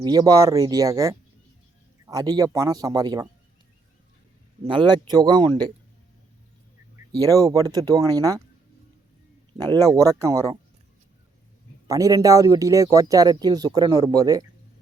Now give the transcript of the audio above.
வியாபார ரீதியாக அதிக பணம் சம்பாதிக்கலாம். நல்ல சுகம் உண்டு. இரவு படுத்து தூங்கினீங்கன்னா நல்ல உறக்கம் வரும். 12வது வீட்டிலே கோச்சாரத்தில் சுக்கிரன் வரும்போது.